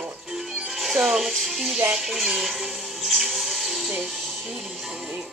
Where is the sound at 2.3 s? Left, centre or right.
Centre.